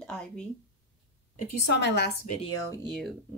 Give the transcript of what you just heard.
Ivy. If you saw my last video, you